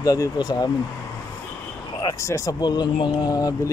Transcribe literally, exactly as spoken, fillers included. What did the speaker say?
Dito sa amin. Accessible ang mga.